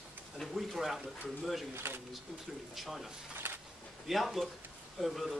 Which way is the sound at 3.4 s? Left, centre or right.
Right.